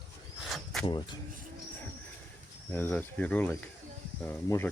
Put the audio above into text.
От. За свій ролик. Може.